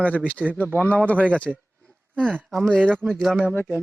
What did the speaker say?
গেছে বৃষ্টি, বন্যা মতো হয়ে গেছে। হ্যাঁ, আমরা এরকমই গ্রামে আমরা।